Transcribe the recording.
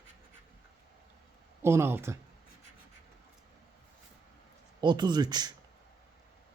16, 33.